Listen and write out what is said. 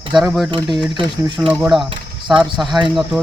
జరగబోయేటువంటి ఎడ్యుకేషన్ విషయంలో కూడా సార్ సహాయంగా.